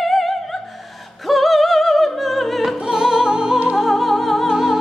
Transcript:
Comme toi.